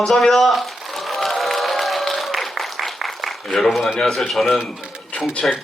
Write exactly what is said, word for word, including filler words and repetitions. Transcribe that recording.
감사합니다. 여러분 안녕하세요. 저는 총책.